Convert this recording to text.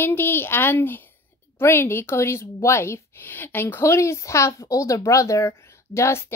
Brandi, Cody's wife, and Cody's half older brother, Dustin.